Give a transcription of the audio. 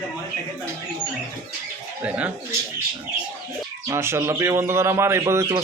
তাই না? মাশাআল্লাহ। প্রিয় বন্ধুগণ আমার, এরপর দেখতে।